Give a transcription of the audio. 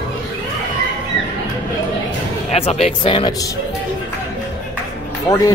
That's a big sandwich. 48.